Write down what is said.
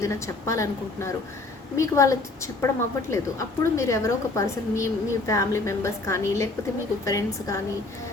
ఏదైనా చెప్పాలనుకుంటున్నారు, మీకు వాళ్ళకి చెప్పడం అవ్వట్లేదు. అప్పుడు మీరు ఎవరో ఒక పర్సన్, మీ మీ ఫ్యామిలీ మెంబర్స్ కానీ, లేకపోతే మీకు ఫ్రెండ్స్ కానీ.